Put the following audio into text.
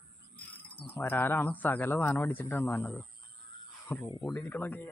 വരാലാണ് സകല സാധനം അടിച്ചിട്ടാണ് വന്നത്. റോഡിരിക്കണൊക്കെ.